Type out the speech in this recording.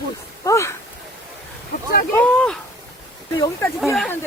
갑자기? 여기까지 뛰어야 하는데.